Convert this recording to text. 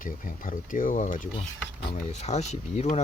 그냥 바로 떼어와 가지고 아마 42로.